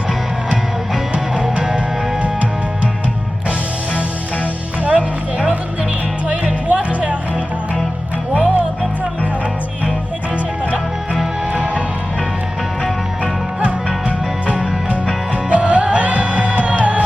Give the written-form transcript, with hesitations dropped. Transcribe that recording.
여러분, 이제 여러분들이 저희를 도와주셔야 합니다. 워 떼창 다 같이 해주실 거죠? 하나, 둘, 워.